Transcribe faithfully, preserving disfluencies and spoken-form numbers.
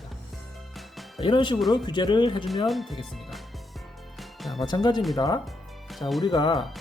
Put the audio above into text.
자, 이런 식으로 규제를 해주면 되겠습니다. 자, 마찬가지입니다. 자, 우리가